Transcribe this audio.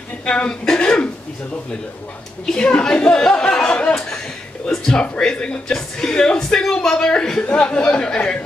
He's a lovely little lad. Yeah, I know. It was tough raising with just, you know, a single mother. Anyway.